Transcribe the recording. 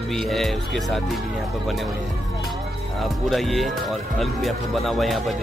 भी है, उसके साथ ही भी यहाँ पर बने हुए हैं पूरा ये, और हल्क भी यहाँ पर बना हुआ है यहाँ पर।